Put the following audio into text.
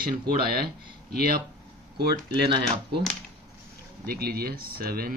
Code आया है, ये आप कोड लेना है आपको, देख लीजिए 7।